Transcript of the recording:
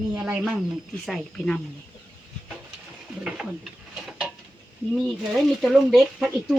มีอะไรมั่งเนี่ยที่ใส่ไปนำนี่ เบิ่งก่อน มีเลย มีแต่ลงเด็ดผักอีตู่